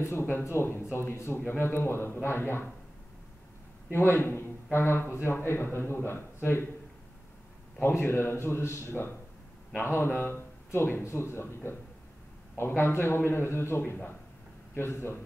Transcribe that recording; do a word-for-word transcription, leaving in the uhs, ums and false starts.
数跟作品收集数有没有跟我的不太一样？因为你刚刚不是用 App 登录的，所以同学的人数是十个，然后呢，作品数只有一个。我们刚刚最后面那个就是作品的，就是只有。